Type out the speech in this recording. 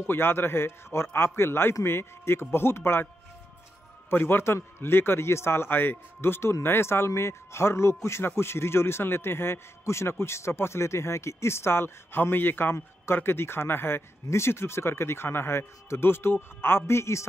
को याद रहे और आपके लाइफ में एक बहुत बड़ा परिवर्तन लेकर ये साल आए। दोस्तों, नए साल में हर लोग कुछ ना कुछ रिजोल्यूशन लेते हैं, कुछ ना कुछ शपथ लेते हैं कि इस साल हमें ये काम करके दिखाना है, निश्चित रूप से करके दिखाना है। तो दोस्तों, आप भी इस